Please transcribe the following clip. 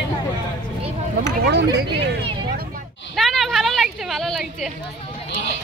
গরম দেখে। না না, ভালো লাগছে, ভালো লাগছে।